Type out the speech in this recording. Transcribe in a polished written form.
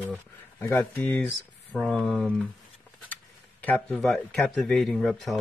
So I got these from Captivating Reptile.